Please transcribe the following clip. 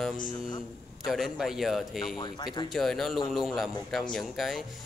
Cho đến bây giờ thì cái thú chơi nó luôn luôn là một trong những cái.